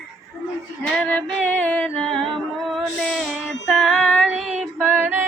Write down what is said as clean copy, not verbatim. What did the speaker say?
ગરબે રમોને તાળી પડે.